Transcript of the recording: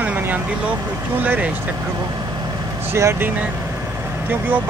में नहीं आती, लोग क्यों ले रहे हैं इस ट्रैक्टर को CRD ने, क्योंकि वो।